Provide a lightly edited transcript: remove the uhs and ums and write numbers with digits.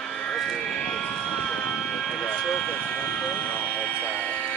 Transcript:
Right here, we can get some. No, it's.